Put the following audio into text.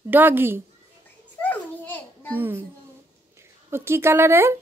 Doggy. ও কি কালারের?